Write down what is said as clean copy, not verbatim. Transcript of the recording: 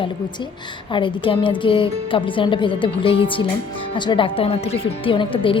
আলু কুচি। আর এদিকে আমি আজকে কাবলি চানাটা ভেজাতে ভুলে গিয়েছিলাম, আসলে ডাক্তারখানা থেকে ফিরতে অনেকটা দেরি।